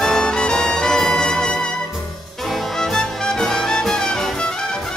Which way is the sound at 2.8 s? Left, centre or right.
Centre.